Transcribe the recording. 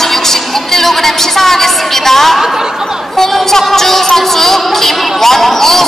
69kg 시상하겠습니다. 홍석주 선수, 김원우.